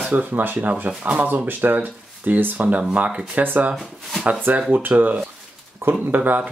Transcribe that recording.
Eiswürfelmaschine habe ich auf Amazon bestellt. Die ist von der Marke Kesser, hat sehr gute Kundenbewertungen.